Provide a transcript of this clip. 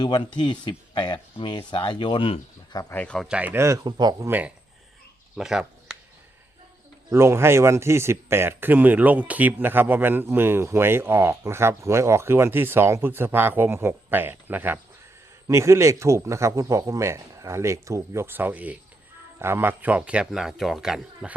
คือวันที่ 18 เมษายนนะครับ ให้เข้าใจเด้อคุณพ่อคุณแม่นะครับ ลงให้วันที่ 18 คือมือลงคลิปนะครับ ว่ามันมือหวยออกนะครับ หวยออกคือวันที่ 2 พฤษภาคม 68 นะครับ นี่คือเลขถูกนะครับ คุณพ่อคุณแม่เลขถูกยกเสาเอกมักชอบแคปหน้าจอกันนะครับ